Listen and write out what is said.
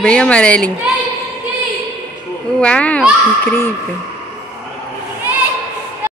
Bem amarelinho. Uau, que incrível.